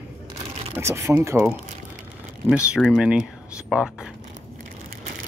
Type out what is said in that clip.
That's a Funko Mystery Mini Spock.